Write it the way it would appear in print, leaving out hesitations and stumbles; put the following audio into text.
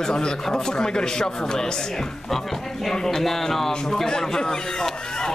How the fuck am I gonna shuffle this? Okay. And then get one of her.